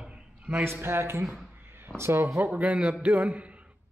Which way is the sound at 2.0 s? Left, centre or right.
Right.